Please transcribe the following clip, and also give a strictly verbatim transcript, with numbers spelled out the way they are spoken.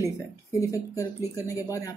Effect. Fill effect कर click करने के बाद यहाँ।